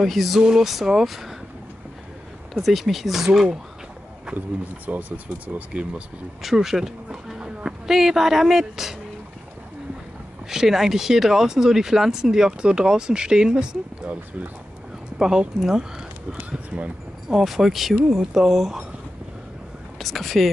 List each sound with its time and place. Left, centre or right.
0.0 s speech: centre
2.5 s speech: centre
4.8 s speech: right
6.4 s speech: centre
10.5 s speech: centre
14.0 s speech: right
15.1 s speech: centre
16.3 s speech: right
17.3 s speech: centre
20.0 s speech: centre